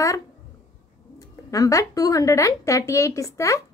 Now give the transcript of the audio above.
Number 238 is the